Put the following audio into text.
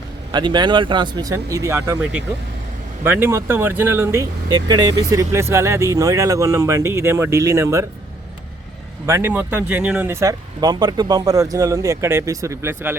అది manual transmission, ఇది automatic. బండి మొత్తం ఒరిజినల్ ఉంది, ఎక్కడ ఏ పీస్ రిప్లేస్ కాలే. అది నోయిడాలో కొన్నాం బండి, ఇదేమో ఢిల్లీ నెంబర్. బండి మొత్తం జెన్యున్ ఉంది sir, bumper to bumper original ఉంది, ఎక్కడ ఏ పీస్ రిప్లేస్ కాలేదు.